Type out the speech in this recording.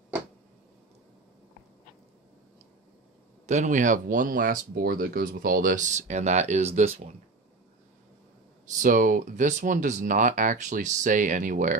Then we have one last board that goes with all this, and that is this one. So this one does not actually say anywhere.